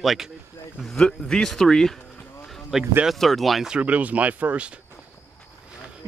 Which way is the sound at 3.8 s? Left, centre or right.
Right.